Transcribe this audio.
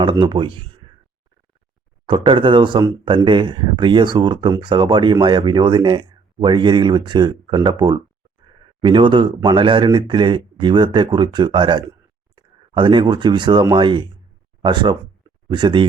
നടന്നുപോയി. തൊട്ടടുത്ത ദിവസം തന്റെ പ്രിയ സുഹൃത്തും സഹപാഠിയുമായ വിനോദിനെ വഴിയരികിൽ വെച്ച് കണ്ടപ്പോൾ വിനോദ് മണലാരണ്യത്തിലെ ജീവിതത്തെക്കുറിച്ച് ആരാഞ്ഞു. അതിനെക്കുറിച്ച് വിശദമായി അഷ്റഫ്.